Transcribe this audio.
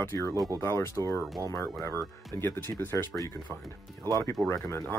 Out to your local dollar store or Walmart, whatever, and get the cheapest hairspray you can find. A lot of people recommend